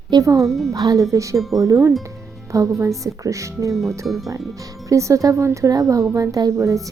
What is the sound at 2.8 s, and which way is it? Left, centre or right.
Speech, right.